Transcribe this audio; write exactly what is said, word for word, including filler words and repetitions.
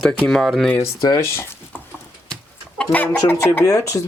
Taki marny jesteś. Męczą ciebie, czy...